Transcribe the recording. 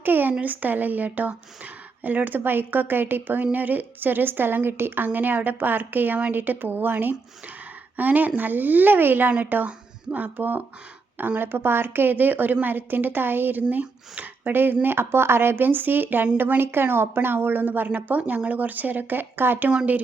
ചെയ്യാനൊരു സ്ഥലമില്ല കേട്ടോ. എല്ലായിടത്തും ബൈക്കൊക്കെ ആയിട്ട് ഇപ്പോൾ പിന്നെ ഒരു ചെറിയ സ്ഥലം കിട്ടി. അങ്ങനെ അവിടെ പാർക്ക് ചെയ്യാൻ വേണ്ടിയിട്ട് പോവുകയാണ്. അങ്ങനെ നല്ല വെയിലാണ് കേട്ടോ. അപ്പോൾ ഞങ്ങളിപ്പോൾ പാർക്ക് ചെയ്ത് ഒരു മരത്തിന്റെ താഴെ ഇരുന്ന് ഇവിടെ ഇരുന്ന്, അപ്പോൾ അറേബ്യൻ സീ 2 മണിക്കാണ് ഓപ്പൺ ആവുള്ളൂ എന്ന് പറഞ്ഞപ്പോൾ ഞങ്ങൾ കുറച്ച് നേരമൊക്കെ കാറ്റും കൊണ്ടിരിക്കും.